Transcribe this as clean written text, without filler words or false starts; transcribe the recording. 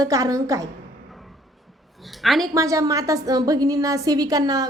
कारण काय? अनेक माझ्या माता भगिनींना, सेविकांना.